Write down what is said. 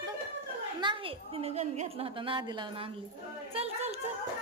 नाही, तिने गण घेतला होता, नादी लावून आणली. चल चल चल.